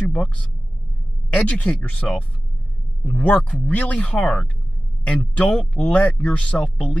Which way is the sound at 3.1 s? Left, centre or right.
Left.